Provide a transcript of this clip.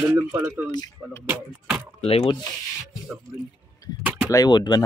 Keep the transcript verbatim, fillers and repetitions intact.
Doon lang pala to. Pala ko ba? Plywood. Sablon. Plywood.